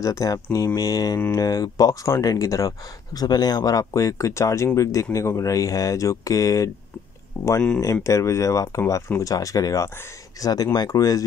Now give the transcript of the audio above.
जाते हैं अपनी main box content की तरफ। सबसे पहले यहाँ पर आपको एक चार्जिंग ब्रिक देखने को मिल रही है जो कि 1 एम्पेयर पे जो है वो आपके मोबाइल फ़ोन को चार्ज करेगा। इसके साथ एक माइक्रो USB।